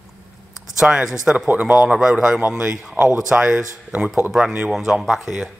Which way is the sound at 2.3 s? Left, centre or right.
Right.